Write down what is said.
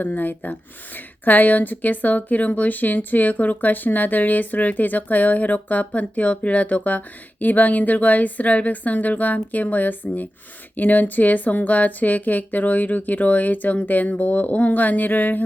나이다. 과연 주께서 기름 부으신 주의 거룩하신 아들 예수를 대적하여 헤롯과 폰티오 빌라도가 이방인들과 이스라엘 백성들과 함께 모였으니 이는 주의 손과 주의 계획대로 이루기로 예정된 온갖 일을.